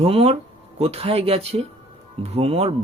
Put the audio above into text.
ভ্রমর কোথায় গেছে? ভ্রমর।